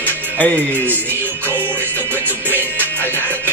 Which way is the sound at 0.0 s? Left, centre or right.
Left.